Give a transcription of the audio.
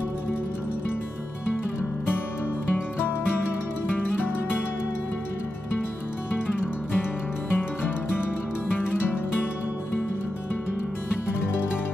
(no speech)